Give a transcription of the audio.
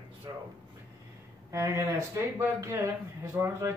So I'm gonna stay bugged in as long as I